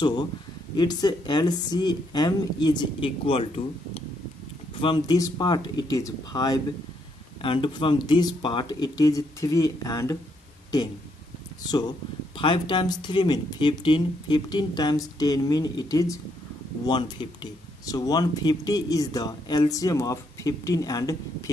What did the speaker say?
So its LCM is equal to, from this part it is 5 and from this part it is 3 and 10. So 5 times 3 mean 15, 15 times 10 mean it is 150. So 150 is the LCM of 15 and